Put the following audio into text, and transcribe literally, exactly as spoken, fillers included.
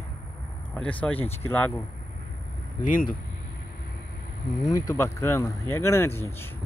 Olha só, gente, que lago lindo. Muito bacana. E é grande, gente.